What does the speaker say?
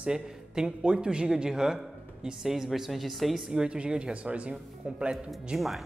Tem 8 GB de RAM e 6 versões de 6 e 8 GB de RAM, celularzinho completo demais.